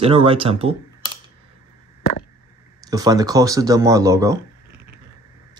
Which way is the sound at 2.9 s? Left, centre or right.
Centre.